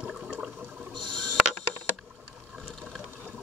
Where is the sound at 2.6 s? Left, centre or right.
Centre.